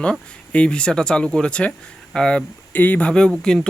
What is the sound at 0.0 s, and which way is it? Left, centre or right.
Speech, centre.